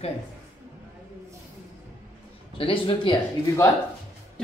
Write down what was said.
Okay. So let's look here. If you got